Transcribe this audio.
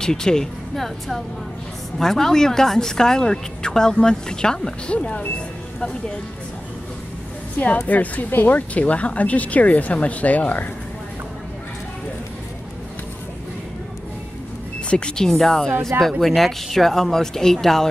2T. No, 12 months. Why would we have gotten Skylar 12-month pajamas? Who knows? But we did. So. See, well, there's like 4T. Well, I'm just curious how much they are. $16, but with an extra almost $8.